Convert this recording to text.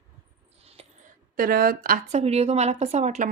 तर आजचा व्हिडिओ तुम्हाला कसा वाटला?